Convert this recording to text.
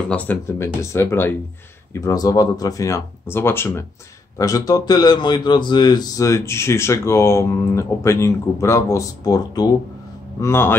W następnym będzie srebra i brązowa do trafienia. Zobaczymy. Także to tyle, moi drodzy, z dzisiejszego openingu Bravo Sportu. No a